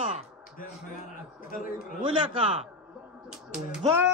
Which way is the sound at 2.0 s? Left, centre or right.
Centre.